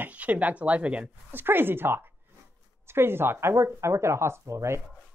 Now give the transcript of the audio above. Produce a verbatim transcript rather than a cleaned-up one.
Came back to life again. It's crazy talk. It's crazy talk. I work, I work at a hospital, right?